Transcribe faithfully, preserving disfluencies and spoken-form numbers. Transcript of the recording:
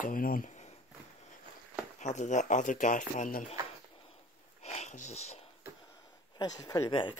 Going on? How did that other guy find them? This is, this is pretty big.